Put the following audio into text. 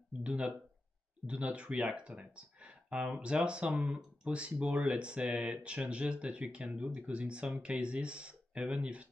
Do not react on it. There are some possible, let's say, changes that you can do, because in some cases, even if